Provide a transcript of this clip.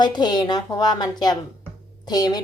อยเทนะ เพราะว่ามันจะ เทไม่